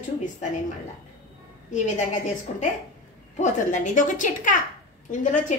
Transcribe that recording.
చూపిస్తాను నేను మళ్ళీ. ఈ విధంగా చేసుకుంటే పోతుందండి. ఇది ఒక చిట్కా, ఇందులో.